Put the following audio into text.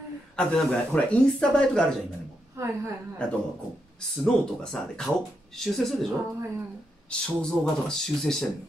あとなんかほらインスタ映えとかあるじゃん今でも。はいはいはい。あとこうスノーとかさで顔修正するでしょ。はいはい。肖像画とか修正してんの。